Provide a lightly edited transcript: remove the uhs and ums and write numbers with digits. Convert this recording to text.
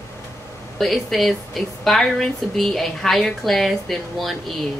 But it says, aspiring to be a higher class than one is.